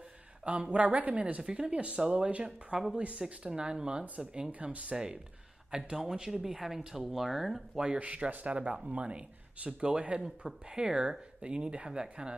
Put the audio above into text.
What I recommend is if you're going to be a solo agent, probably 6 to 9 months of income saved. I don't want you to be having to learn while you're stressed out about money. So go ahead and prepare that you need to have that kind of